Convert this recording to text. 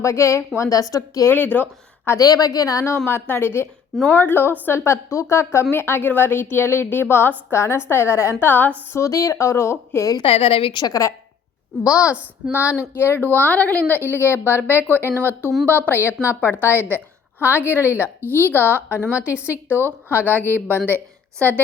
ಬಗ್ಗೆ ಒಂದಷ್ಟು ಕೇಳಿದರು. ಅದೇ ಬಗ್ಗೆ ನಾನು ಮಾತನಾಡಿದ್ದೆ. ನೋಡಲು ಸ್ವಲ್ಪ ತೂಕ ಕಮ್ಮಿ ಆಗಿರುವ ರೀತಿಯಲ್ಲಿ ಡಿ ಬಾಸ್ ಕಾಣಿಸ್ತಾ ಇದ್ದಾರೆ ಅಂತ ಸುಧೀರ್ ಅವರು ಹೇಳ್ತಾ ಇದ್ದಾರೆ ವೀಕ್ಷಕರೇ. ಬಾಸ್, ನಾನು 2 ವಾರಗಳಿಂದ ಇಲ್ಲಿಗೆ ಬರಬೇಕು ಎನ್ನುವ ತುಂಬ ಪ್ರಯತ್ನ ಪಡ್ತಾ ಇದ್ದೆ, ಹಾಗಿರಲಿಲ್ಲ. ಈಗ ಅನುಮತಿ ಸಿಕ್ತು, ಹಾಗಾಗಿ ಬಂದೆ. ಸದ್ಯ.